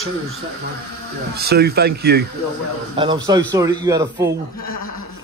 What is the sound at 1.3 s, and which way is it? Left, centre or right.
Speech, right.